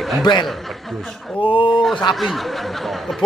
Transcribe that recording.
Embel. Wedhus. Oh, sapi. Kebo.